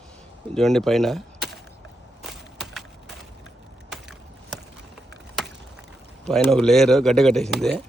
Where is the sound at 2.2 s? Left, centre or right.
Centre.